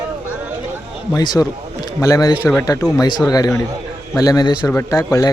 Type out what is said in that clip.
ಮೈಸೂರು ಮಲೆಮಹದೇಶ್ವರ ಬೆಟ್ಟ ಟು ಮೈಸೂರು ಗಾಡಿ ನೋಡಿ. ಮಲೆಮಹದೇಶ್ವರ ಬೆಟ್ಟ, ಕೊಳ್ಳೆ.